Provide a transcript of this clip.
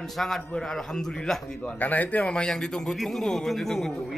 Sangat beralhamdulillah gitu. Karena itu yang memang yang ditunggu-tunggu. Ditunggu-tunggu.